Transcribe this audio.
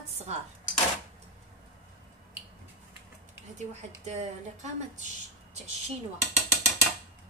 صغار. هذه واحد لقامه تاع الشينوا.